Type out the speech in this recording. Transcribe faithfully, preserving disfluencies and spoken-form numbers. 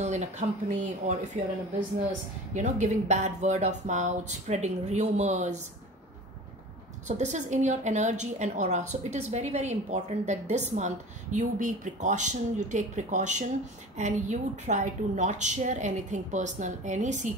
In a company, or if you're in a business, you know, giving bad word of mouth, spreading rumors. So this is in your energy and aura. So it is very, very important that this month you be precaution, you take precaution, and you try to not share anything personal, any secret.